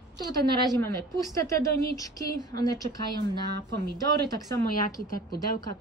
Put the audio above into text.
Tutaj na razie mamy puste te doniczki, one czekają na pomidory, tak samo jak i te pudełka.